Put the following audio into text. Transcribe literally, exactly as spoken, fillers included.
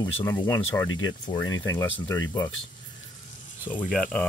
So number one is hard to get for anything less than thirty bucks. So we got uh,